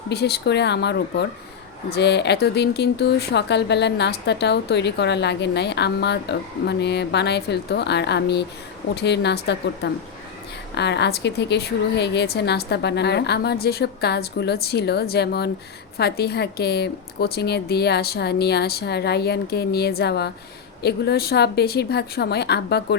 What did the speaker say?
বিশেষ করে আমার উপর, যে এতদিন কিন্তু সকালবেলার নাস্তাটাও তৈরি করা লাগে নাই, আম্মা মানে বানায় ফেলতো আর আমি উঠে নাস্তা করতাম। আর আজকে থেকে শুরু হয়ে গিয়েছে নাস্তা বানানো। আমার যেসব কাজগুলো ছিল, যেমন ফাতিহাকে কোচিংয়ে দিয়ে আসা, নিয়ে আসা, রাইয়ানকে নিয়ে যাওয়া, এগুলো সব বেশিরভাগ সময় আব্বা করে।